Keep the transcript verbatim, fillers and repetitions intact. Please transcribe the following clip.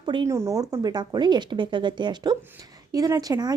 ಪುಡಿ ನೀವು ನೋಡ್ಕೊಂಡು ಬಿಟ್ಟು ಹಾಕ್ಕೊಳ್ಳಿ, ಎಷ್ಟು ಬೇಕಾಗುತ್ತೆ ಅಷ್ಟು. ಇದನ್ನು ಚೆನ್ನಾಗಿ.